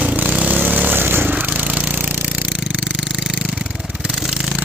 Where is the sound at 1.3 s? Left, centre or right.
Right.